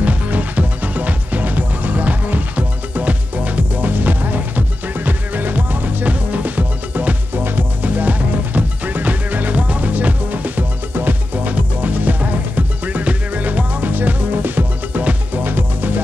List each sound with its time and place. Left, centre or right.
0.0 s music: right